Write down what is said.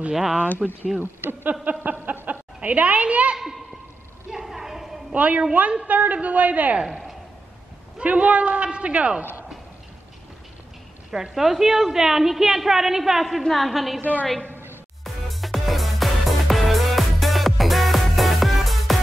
Yeah, I would too. Are you dying yet? Yes, I am. Well, you're 1/3 of the way there. 2 more laps to go. Stretch those heels down. He can't trot any faster than that, honey. Sorry.